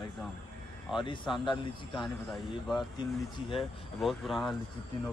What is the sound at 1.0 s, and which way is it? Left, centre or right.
Speech, centre.